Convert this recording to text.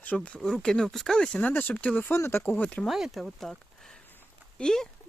Щоб руки не опускалися, треба, щоб телефон такого тримаєте, отак. І